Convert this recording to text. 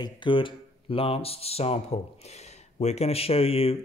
A good lanced sample. We're going to show you